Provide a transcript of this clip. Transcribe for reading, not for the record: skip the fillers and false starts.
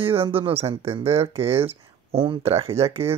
Y dándonos a entender que es un traje, ya que es